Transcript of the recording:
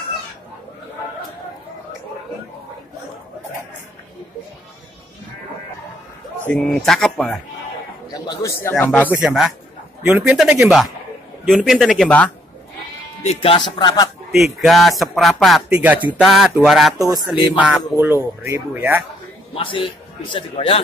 Sing cakep, Mbah. Yang bagus, yang bagus ya, Mbah. Nyuwun pinten iki, Mbah? Nyuwun pinten iki, Mbah? 3 seperempat. 3 seperempat, 3.250.000 ya. Masih bisa digoyang.